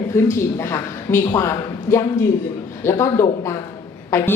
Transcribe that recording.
พื้นถิ่นนะคะ มีความยั่งยืนแล้วก็โด่งดังไป